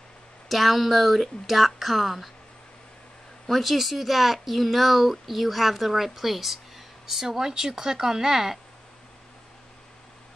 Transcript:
Download.com. Once you see that, you know you have the right place. So once you click on that,